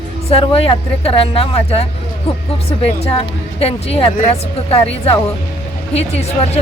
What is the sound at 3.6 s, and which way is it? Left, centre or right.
Speech, left.